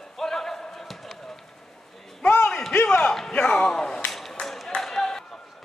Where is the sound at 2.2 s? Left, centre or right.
Left.